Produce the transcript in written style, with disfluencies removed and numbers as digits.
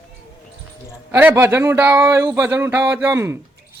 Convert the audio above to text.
અરે ભજન ઉઠાવો, એવું ભજન ઉઠાવો તો આમ.